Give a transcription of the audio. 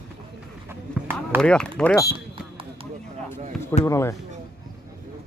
বঢ়িয়া বঢ়িয়া, কৰিব নালাগে।